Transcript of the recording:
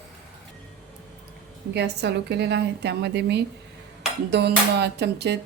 Gas चालू केलेला आहे. त्यामध्ये मी 2 चमचे.